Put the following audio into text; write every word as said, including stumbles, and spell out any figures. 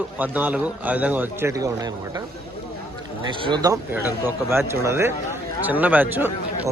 పద్నాలుగు ఆ విధంగా వచ్చేట్టుగా ఉన్నాయన్నమాట. నెక్స్ట్ చూద్దాం. ఇక్కడ ఇంకొక బ్యాచ్ ఉన్నది, చిన్న బ్యాచ్.